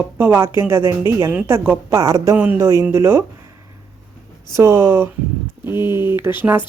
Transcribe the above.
గొప్ప వాక్యం కదండి, ఎంత గొప్ప అర్థం ఉందో ఇందులో. సో ఈ కృష్ణాష్టమి.